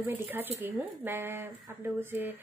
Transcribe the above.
मैं दिखा चुकी हूँ। मैं आप लोगों से।